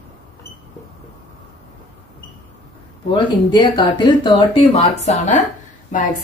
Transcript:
അപ്പോൾ ഹിന്ദിയെക്കാട്ടിൽ 30 മാർക്സ് ആണ് മാത്സ്.